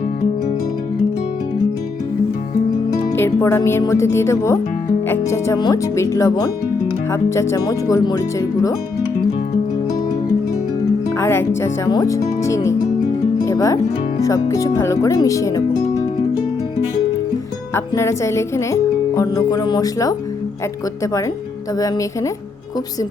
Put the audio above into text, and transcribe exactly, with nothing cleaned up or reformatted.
এরপর আমি এর মধ্যে দিয়ে দেবো এক চা চামচ বিট লবণ, হাফ চা চামচ গোলমরিচের গুঁড়ো আর এক চা চামচ চিনি। এবার সব কিছু ভালো করে মিশিয়ে নেব। আপনারা চাইলে এখানে অন্য কোনো মশলাও অ্যাড করতে পারেন, তবে আমি এখানে খুব সিম্পল।